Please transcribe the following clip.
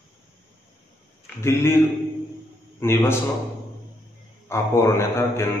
দিল্লীৰ নিৰ্বাচনত আপৰ নেতা কেন্দ্ৰ।